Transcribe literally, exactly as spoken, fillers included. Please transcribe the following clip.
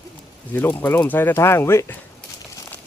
สิล่มก็ล่มใส่แต่ทางเว้ย